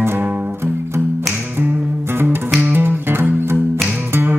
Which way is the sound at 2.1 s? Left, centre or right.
Right.